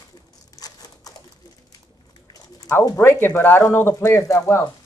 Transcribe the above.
I will break it, but I don't know the players that well.